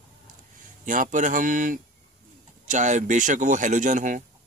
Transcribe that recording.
यहाँ पर हम चाहे बेशक वो हेलोजन हो।